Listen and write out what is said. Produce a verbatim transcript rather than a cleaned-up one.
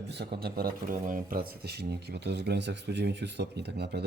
Wysoką temperaturę mają pracy te silniki, bo to jest w granicach stu dziewięciu stopni tak naprawdę.